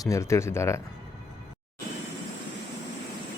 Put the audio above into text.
ತಿಳಿಸಿದ್ದಾರೆ.